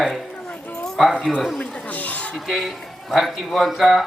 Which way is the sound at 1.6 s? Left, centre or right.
Left.